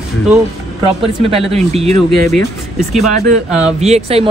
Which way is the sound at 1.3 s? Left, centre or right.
Right.